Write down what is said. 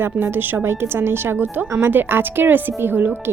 আপনাদের সবাইকে জানাই স্বাগত। আমাদের আজকের রেসিপি হলো কেক।